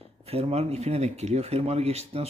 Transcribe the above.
Fermuarın ipine denk geliyor. Fermuarı geçtikten